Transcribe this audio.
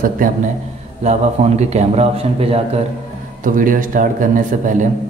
सकते हैं अपने लावा फ़ोन के कैमरा ऑप्शन पे जाकर। तो वीडियो स्टार्ट करने से पहले।